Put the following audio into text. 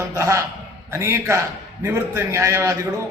ಅಂತಹ ಅನೇಕ ನಿವೃತ್ತ ನ್ಯಾಯವಾದಿಗಳು.